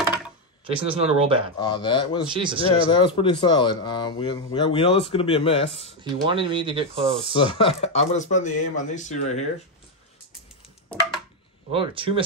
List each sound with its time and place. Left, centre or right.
0.7 s speech: centre
1.6 s speech: centre
2.3 s speech: centre
2.9 s speech: centre
6.0 s speech: centre
7.5 s speech: left
11.7 s speech: centre